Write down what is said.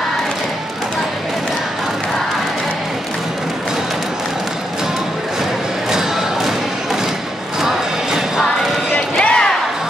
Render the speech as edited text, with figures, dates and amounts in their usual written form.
Yeah!